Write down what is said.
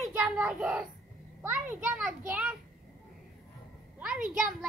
We jump like this? Why we jump again? Why we jump like